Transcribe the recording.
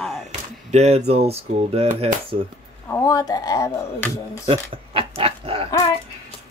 Dad's old school. Dad has to. I want the evolutions. Alright.